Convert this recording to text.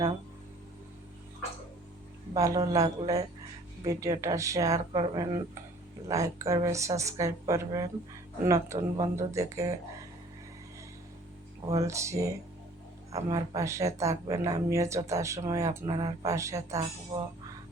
ভালো লাগলে ভিডিওটা শেয়ার করবেন, লাইক করবেন, সাবস্ক্রাইব করবেন। নতুন বন্ধু দেখে বলছি, আমার পাশে থাকবেন, আমিও যথাসময় আপনার পাশে থাকবো।